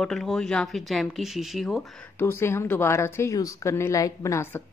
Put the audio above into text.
बोतल हो या फिर जैम की शीशी हो, तो उसे हम दोबारा से यूज़ करने लायक बना सकते।